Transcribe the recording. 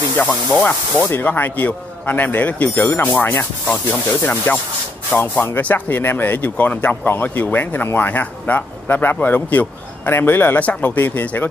Cho phần bố bố thì có hai chiều, anh em để cái chiều chữ nằm ngoài nha, còn chiều không chữ thì nằm trong. Còn phần cái sắt thì anh em để chiều cô nằm trong, còn cái chiều bén thì nằm ngoài ha. Đó, lắp ráp vào đúng chiều. Anh em lý là lá sắt đầu tiên thì sẽ có.